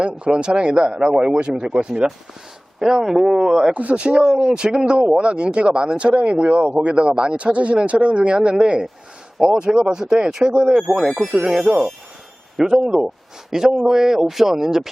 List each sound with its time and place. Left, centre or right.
0.3 s speech: right
2.7 s speech: centre
3.7 s speech: right
3.9 s speech: right
7.3 s speech: right; by 14.8 s centre